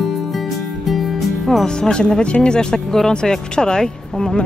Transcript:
O, słuchajcie, nawet dzisiaj nie jest aż tak gorąco jak wczoraj, bo mamy